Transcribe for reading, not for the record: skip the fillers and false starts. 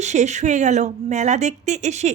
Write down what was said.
শেষ হয়ে গেল। মেলা দেখতে এসে।